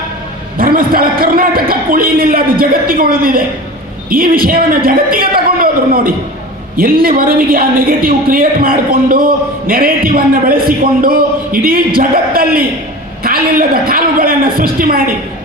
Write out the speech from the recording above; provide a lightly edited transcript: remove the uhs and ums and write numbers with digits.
ಧರ್ಮಸ್ಥಳ ಕರ್ನಾಟಕ ಉಳಿಯಲಿಲ್ಲ, ಅದು ಜಗತ್ತಿಗೆ ಉಳಿದಿದೆ. ಈ ವಿಷಯವನ್ನು ಜಗತ್ತಿಗೆ ತಗೊಂಡು ಹೋದ್ರು ನೋಡಿ. ಎಲ್ಲಿವರೆಗೆ ಆ ನೆಗೆಟಿವ್ ಕ್ರಿಯೇಟ್ ಮಾಡಿಕೊಂಡು, ನೆರೇಟಿವ್ ಅನ್ನು ಬೆಳೆಸಿಕೊಂಡು, ಇಡೀ ಜಗತ್ತಲ್ಲಿ ಕಾಲಿಲ್ಲದ ಕಾಲುಗಳನ್ನು ಸೃಷ್ಟಿ ಮಾಡಿ.